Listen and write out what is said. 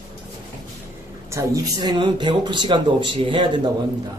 자, 입시생은 배고플 시간도 없이 해야 된다고 합니다.